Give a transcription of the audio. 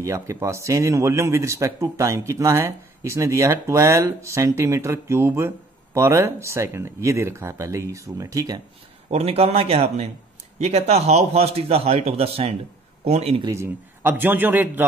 ये आपके पास change in volume with respect to time कितना है, इसने दिया है 12 सेंटीमीटर क्यूब पर सेकंड, ये दे रखा है पहले ही शुरू में, ठीक है। और निकालना क्या है आपने, ये कहता है how fast is the height of the sand cone increasing. अब ज्यों ज्यों रेत।